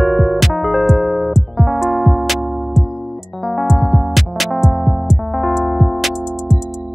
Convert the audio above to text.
(no speech)